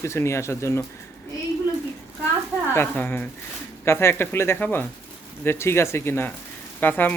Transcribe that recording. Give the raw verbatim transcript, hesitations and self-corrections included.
কিছু নিয়ে আসার জন্য। এইগুলো কি কাঁথা? কাঁথা, হ্যাঁ, কাঁথা একটা খুলে দেখাবা যে ঠিক আছে কি না কাঁথা।